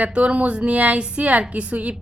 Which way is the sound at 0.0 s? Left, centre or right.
Right.